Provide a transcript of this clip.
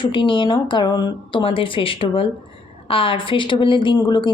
ছুটি নিয়ে নাও, কারণ তোমাদের ফেস্টিভ্যাল, আর ফেস্টিভ্যালের দিনগুলো।